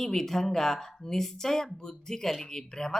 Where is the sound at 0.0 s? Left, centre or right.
Centre.